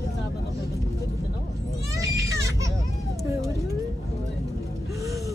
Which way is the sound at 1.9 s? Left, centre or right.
Centre.